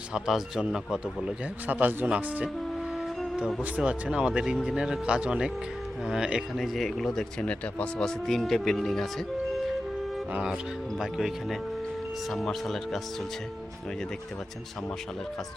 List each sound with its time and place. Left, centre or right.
0.1 s speech: centre
1.6 s a man's voice: right
2.9 s music: centre
3.6 s speech: centre
6.6 s speech: centre
10.5 s speech: centre